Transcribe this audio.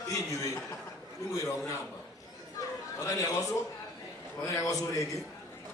Inyuĩ nĩ mwĩ wrong number. Mwathani agocwo, Mwathani agocwo rĩngĩ.